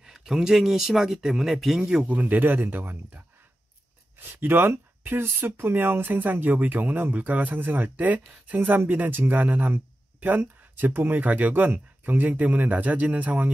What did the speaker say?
경쟁이 심하기 때문에 비행기 요금은 내려야 된다고 합니다. 이런 필수품형 생산기업의 경우는 물가가 상승할 때 생산비는 증가하는 한편 제품의 가격은 경쟁 때문에 낮아지는 상황이.